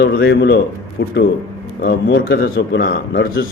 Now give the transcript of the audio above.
హృదయములో పుట్టు మూర్ఖత చొప్పున నడుచు.